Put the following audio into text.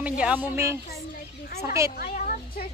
Hindi amo mi. Sakit.